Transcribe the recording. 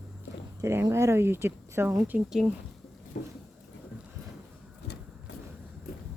แสดงว่าเราอยู่จุดสองจริง ๆ